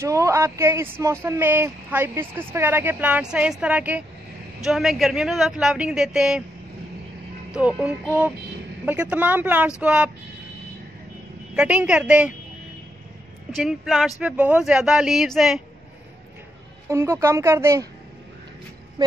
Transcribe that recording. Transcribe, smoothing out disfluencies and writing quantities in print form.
जो आपके इस मौसम में हाइबिस्कस वगैरह के प्लांट्स हैं इस तरह के, जो हमें गर्मियों में ज़्यादा फ्लावरिंग देते हैं, तो उनको, बल्कि तमाम प्लांट्स को आप कटिंग कर दें। जिन प्लांट्स पे बहुत ज़्यादा लीव्स हैं उनको कम कर दें।